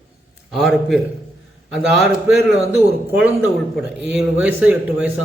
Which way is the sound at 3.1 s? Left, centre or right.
Centre.